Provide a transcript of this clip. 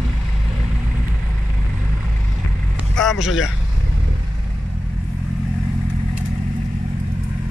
Vamos allá.